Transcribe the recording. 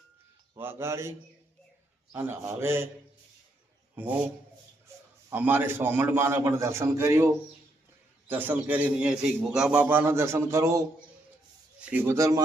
વગાડી અને હવે હું અમારે સોમણમાના પણ દર્શન કર્યું. દર્શન કરીને અહીંયાથી ગોગા બાપાના દર્શન કરું, શ્રી.